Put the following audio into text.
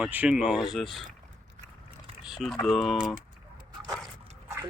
Чиназес. Сюда.